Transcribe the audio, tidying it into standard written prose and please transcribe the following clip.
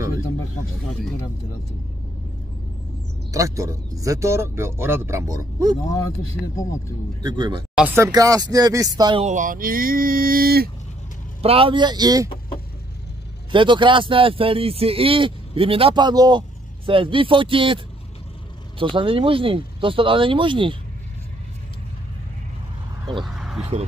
Tam byl chlap s traktorem teda to. Traktor Zetor byl orat brambor. No, ale to si nepamatuju. Děkujeme. A jsem krásně vystajovaný. Právě i v této krásné Felicii, kdy mě napadlo se vyfotit. Co snad není možný? To snad ale není možný. Ale východ.